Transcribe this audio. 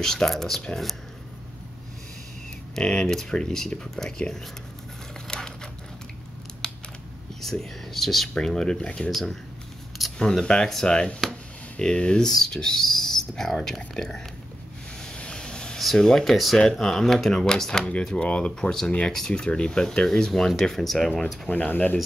Stylus pen. And it's pretty easy to put back in. Easily. It's just spring-loaded mechanism. On the back side is just the power jack there. So like I said, I'm not going to waste time to go through all the ports on the X230, but there is one difference that I wanted to point out, and that is